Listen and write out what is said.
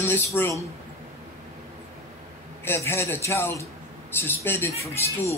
In this room have had a child suspended from school.